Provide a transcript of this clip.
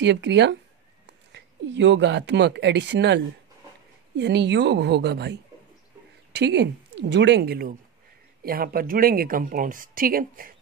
अभिक्रिया योगात्मक, एडिशनल यानी योग होगा भाई, ठीक है, जुड़ेंगे लोग, यहाँ पर जुड़ेंगे कंपाउंड्स, ठीक है।